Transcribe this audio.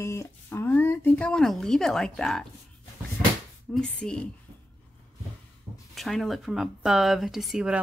I think I want to leave it like that. Let me see. I'm trying to look from above to see what I